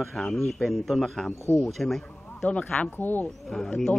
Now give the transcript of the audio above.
มะขามนี่เป็นต้นมะขามคู่ใช่ไหม ต้นมะขามคู่ มี